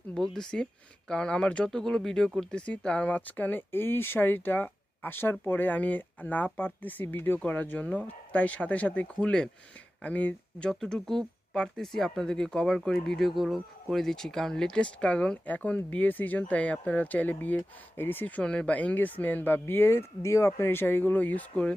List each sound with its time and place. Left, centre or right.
0.1 s speech: centre
10.0 s speech: left
10.7 s speech: centre